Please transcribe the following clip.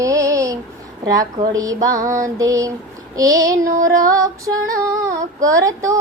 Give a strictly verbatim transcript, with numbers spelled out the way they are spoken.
રાખડી બાંધે એનું રક્ષણ કરતો.